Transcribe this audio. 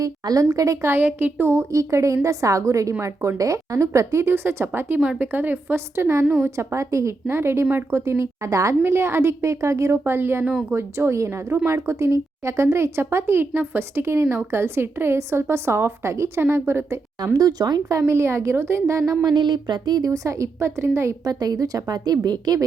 ಅಲ್ಲೊಂದ್ ಕಡೆ ಕಾಯಕ್ಕಿಟ್ಟು ಈ ಕಡೆಯಿಂದ ಸಾಗು ರೆಡಿ ಮಾಡ್ಕೊಂಡೆ. ನಾನು ಪ್ರತಿ ದಿವಸ ಚಪಾತಿ ಮಾಡ್ಬೇಕಾದ್ರೆ ಫಸ್ಟ್ ನಾನು ಚಪಾತಿ ಹಿಟ್ಟನ್ನ ರೆಡಿ ಮಾಡ್ಕೋತೀನಿ. ಅದಾದ್ಮೇಲೆ ಅದಕ್ಕೆ ಬೇಕಾಗಿರೋ ಪಲ್ಯನೋ ಗೊಜ್ಜೋ ಏನಾದರೂ ಮಾಡ್ಕೋತೀನಿ. ಯಾಕಂದ್ರೆ ಚಪಾತಿ ಹಿಟ್ಟನ್ನ ಫಸ್ಟಿಗೆ ನಾವು ಕಲಸಿಟ್ರೆ ಸ್ವಲ್ಪ ಸಾಫ್ಟ್ ಆಗಿ ಚೆನ್ನಾಗಿ ಬರುತ್ತೆ. ನಮ್ದು ಜಾಯಿಂಟ್ ಫ್ಯಾಮಿಲಿ ಆಗಿರೋದ್ರಿಂದ ನಮ್ಮ ಮನೇಲಿ ಪ್ರತಿ ದಿವಸ 20ರಿಂದ 25 ಚಪಾತಿ ಬೇಕೇ ಬೇಕು.